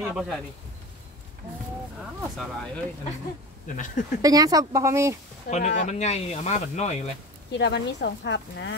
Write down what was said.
นี่บ่ใช่นี่ อ้าว สาหร่ายเอ้ย อันนี้ เดี๋ยวนะ เป็นหยังซะบ่มี คนนึกว่ามันใหญ่ เอามาแบบน้อยเลย คิดว่ามันมีสองพับนะ